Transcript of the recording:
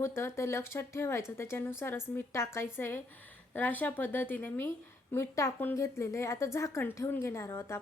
होतं ते लक्षात ठेवायचं, त्याच्यानुसारच मीठ टाकायचं आहे. तर अशा पद्धतीने मी मीठ टाकून घेतलेलं आहे. आता झाकण ठेवून घेणार आहोत.